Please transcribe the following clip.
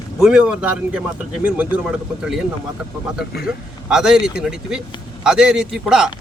ಭೂಮಿ ವ್ಯವಹಾರದಾರನಿಗೆ ಮಾತ್ರ ಜಮೀನು ಮಂಜೂರು ಮಾಡಬೇಕು ಅಂತೇಳಿ ಏನು ನಾವು ಮಾತಾಡ್ಕೊಂಡಿದ್ವಿ, ಅದೇ ರೀತಿ ನಡೀತೀವಿ. ಅದೇ ರೀತಿ ಕೂಡ.